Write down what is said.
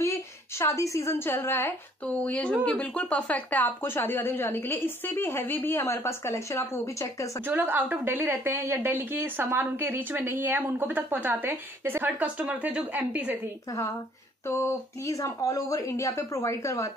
ये शादी सीजन चल रहा है तो ये झुमकी बिल्कुल परफेक्ट है आपको शादी वादी में जाने के लिए। इससे भी हैवी भी है हमारे पास कलेक्शन, आप वो भी चेक कर सकते। जो लोग आउट ऑफ दिल्ली रहते हैं या दिल्ली की सामान उनके रीच में नहीं है, हम उनको भी तक पहुंचाते हैं। जैसे थर्ड कस्टमर थे जो एमपी से थी। हाँ, तो प्लीज हम ऑल ओवर इंडिया पे प्रोवाइड करवाते।